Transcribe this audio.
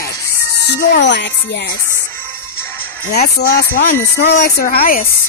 Snorlax, yes. And that's the last one. The Snorlax are highest.